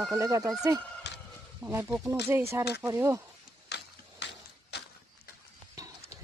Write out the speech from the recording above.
भएकोले गर्दा चाहिँ मलाई बोक्नु चाहिँ साह्रो पर्यो।